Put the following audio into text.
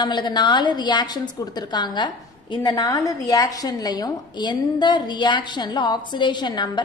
நம்மளுக்கு நாலு ரியாக்ஷன்ஸ் கொடுத்துருக்காங்க. இந்த நாலு ரியாக்ஷன்லையும் எந்த ரியாக்ஷன்ல ஆக்சிடேஷன் நம்பர்